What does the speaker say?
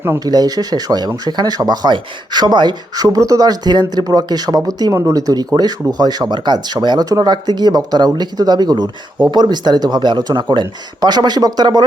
নং টিলায় এসে শেষ হয় এবং সেখানে সভা হয়। সভায় সুব্রত দাস ধীরেন ত্রিপুরাকে সভাপতি মণ্ডলী তৈরি করে শুরু হয় সবার কাজ। সবাই আলোচনা রাখতে গিয়ে বক্তারা উল্লেখিত দাবিগুলোর ওপর বিস্তারিতভাবে আলোচনা করেন। পাশাপাশি বক্তারা বলেন,